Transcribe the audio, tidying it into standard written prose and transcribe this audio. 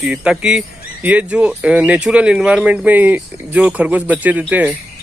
ताकि ये जो नेचुरल एनवायरनमेंट में जो खरगोश बच्चे देते हैं।